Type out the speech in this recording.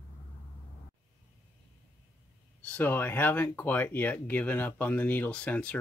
So I haven't quite yet given up on the needle sensor.